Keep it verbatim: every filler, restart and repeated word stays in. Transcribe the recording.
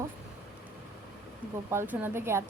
গোপাল সোনাদেরকে এত।